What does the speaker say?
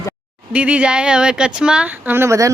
દીદી જાય હવે કચ્છમાં. અમને બધા.